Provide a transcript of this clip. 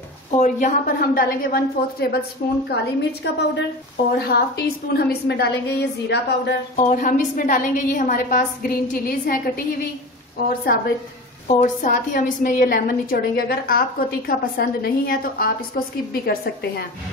और यहाँ पर हम डालेंगे 1/4 टेबल स्पून काली मिर्च का पाउडर और ½ टी स्पून हम इसमें डालेंगे ये जीरा पाउडर। और हम इसमें डालेंगे ये हमारे पास ग्रीन चिलीज हैं कटी हुई और साबुत, और साथ ही हम इसमें ये लेमन निचोड़ेंगे। अगर आपको तीखा पसंद नहीं है तो आप इसको स्किप भी कर सकते हैं।